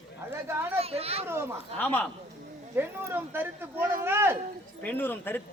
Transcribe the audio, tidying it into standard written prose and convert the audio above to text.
அழகான பெண் உருவமா? ஆமாம். பெண் உருவம் தரித்து போனதனால் பெண்ணுருவம்.